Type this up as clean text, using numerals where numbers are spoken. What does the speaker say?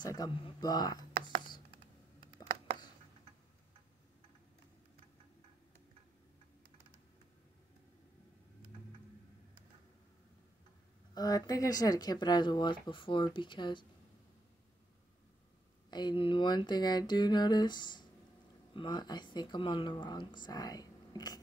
It's like a box. I think I should have kept it as it was before because one thing I do notice, I think I'm on the wrong side.